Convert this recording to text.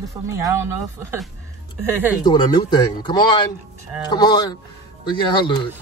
For me, I don't know if. He's doing a new thing. Come on. Child. Come on. Look at how look.